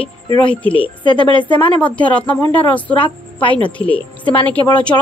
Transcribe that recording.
ରହିଥିଲେ। ସେତେବେଳେ ସେମାନେ ମଧ୍ୟ ରତ୍ନଭଣ୍ଡାରର ସୁରାଗ ପାଇନଥିଲେ। ସେମାନେ କେବଳ।